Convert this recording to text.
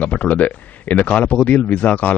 வழங்கப்பட்டுள்ளது. இந்த காலப்பகுதியில் விசா கால